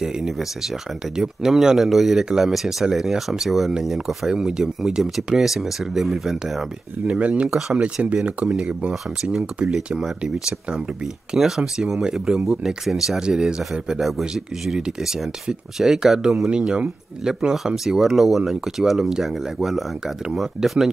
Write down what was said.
Université Cheikh Anta Diop, ñoom ñoo àndandoo di réclamer seen salaire yi nga xam si war nañ leen ko fay mu jëm ci premier semestre 2021 bi. Li ni mel ñu ngi ko xamle ci seen benn communiqué bu nga xam si ñu ngi ko publier ci mardi 8 septembre bi. Ki nga xam si moom mooy Ibrahima Mboup, nekk seen chargé des affaires pédagogiques, juridiques et scientifiques, ci ay kàddoom mu ni ñoom lépp lu nga xam si warloo woon nañ ko ci wàllum njàngale ak wàllu encadrement def nañ.